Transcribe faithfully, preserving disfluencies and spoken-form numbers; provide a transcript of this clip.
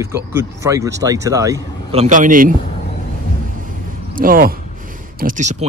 We've got good fragrance day today, but I'm going in. Oh, that's disappointing.